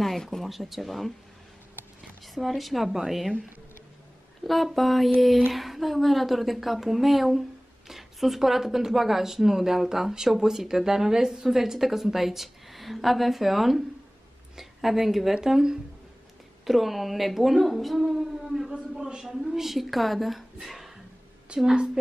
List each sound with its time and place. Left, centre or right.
0.0 s a sound: centre
0.4 s a woman's voice: centre
2.2 s a woman's voice: centre
4.5 s a woman's voice: centre
15.3 s a woman's voice: centre
20.6 s a sound: centre
21.5 s a woman's voice: right